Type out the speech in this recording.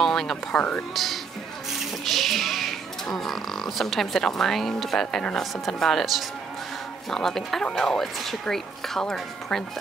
Falling apart, which sometimes I don't mind, but I don't know, something about it's just not loving. I don't know, it's such a great color and print.